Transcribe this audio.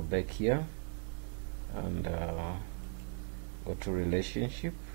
Back here and go to relationship.